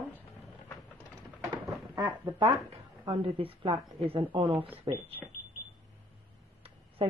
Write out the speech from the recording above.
At the back, under this flap, is an on-off switch. So